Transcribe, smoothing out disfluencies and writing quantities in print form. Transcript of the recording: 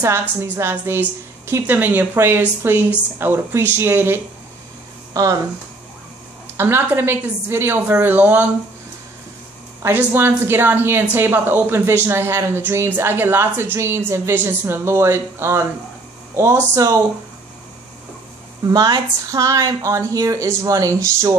Attacks in these last days. Keep them in your prayers, please. I would appreciate it. I'm not going to make this video very long. I just wanted to get on here and tell you about the open vision I had in the dreams. I get lots of dreams and visions from the Lord. Also, my time on here is running short.